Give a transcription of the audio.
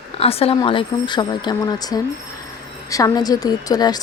আসসালামু আলাইকুম, সবাই কেমন আছেন? সামনে যেহেতু ঈদ চলে আসছে।